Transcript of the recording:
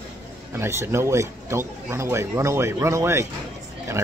And I said, no way, don't run away, run away, run away. And I